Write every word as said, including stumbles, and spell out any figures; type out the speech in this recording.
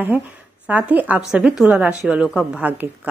है। साथ ही आप सभी तुला राशि वालों का भाग्य।